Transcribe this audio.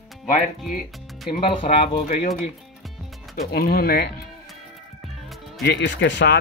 Wire की thimble ख़राब हो गई होगी, तो उन्होंने ये इसके साथ।